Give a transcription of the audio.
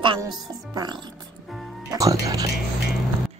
Benmişiz bu hayat. Kadar.